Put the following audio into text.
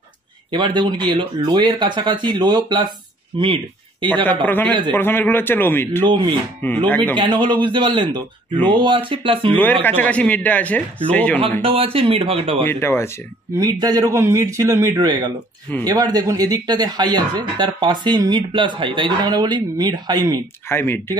এবার দেখুন কি এলো, লো এর কাছাকাছি লো প্লাস মিড, এই জায়গাটা, প্রথমের গুলো হচ্ছে low mid. Low mid, low mid কেন হলো বুঝতে পারলেন তো? লো আছে প্লাস লো এর কাছাকাছি মিডটা আছে, লো ভাগটাও আছে, মিড ভাগটাও আছে, মিডটাও আছে। মিডটা যেরকম মিড ছিল মিড রয়ে গেল। এবার দেখুন এদিকটাতে হাই আছে, তার পাশেই mid plus high, তাই জন্য আমরা বলি mid high mid, high mid, ঠিক।